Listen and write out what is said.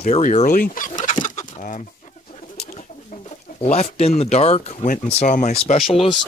Very early. Left in the dark, went and saw my specialist.